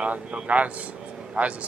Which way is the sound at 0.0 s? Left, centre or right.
Right.